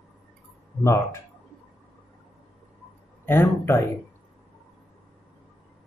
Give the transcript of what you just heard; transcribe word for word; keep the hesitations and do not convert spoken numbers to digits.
Not. M type.